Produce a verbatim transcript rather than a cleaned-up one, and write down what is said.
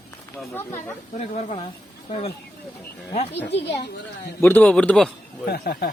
ಬುರ್ದು ಬೋ, ಬುರ್ದು ಬೋ.